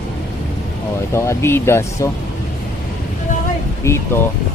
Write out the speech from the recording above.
Oh, ito Adidas, oh. Dito.